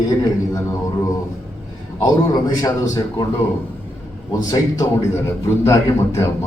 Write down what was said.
ಏನು ಹೇಳಿ ನಾನು, ಅವರು ರಮೇಶ್ ಯಾದವ್ ಸೇರಿಕೊಂಡು ಒಂದು ಸೈಟ್ ತೊಗೊಂಡಿದ್ದಾರೆ ಬೃಂದಾಗೆ ಮತ್ತೆ ಅಮ್ಮ.